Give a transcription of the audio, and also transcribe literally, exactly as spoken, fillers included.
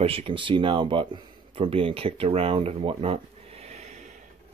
As you can see now, but from being kicked around and whatnot.